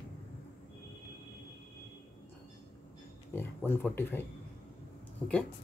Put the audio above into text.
Yeah, 145. Okay.